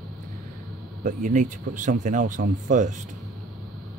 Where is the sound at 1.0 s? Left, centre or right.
Right.